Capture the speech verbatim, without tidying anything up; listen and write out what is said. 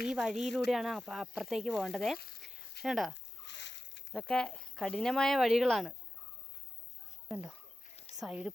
ഈ വഴിയിലൂടെയാണ് അപ്പ- അപ്പുറത്തേക്ക് പോകേണ്ടത്. കണ്ടോ, ഇതൊക്കെ കഠിനമായ വഴികളാണ്. കണ്ടോ, സൈഡിൽ.